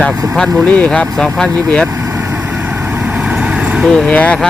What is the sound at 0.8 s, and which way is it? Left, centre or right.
Speech, centre.